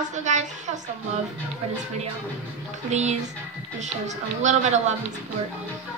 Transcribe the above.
Also, guys, show some love for this video. Please, just show us a little bit of love and support.